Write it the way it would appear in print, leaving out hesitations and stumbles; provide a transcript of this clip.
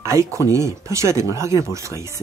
아이콘이 표시가 된 걸 확인해 볼 수가 있어요.